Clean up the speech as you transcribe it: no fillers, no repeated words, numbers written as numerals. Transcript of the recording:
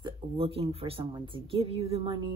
looking for someone to give you the money.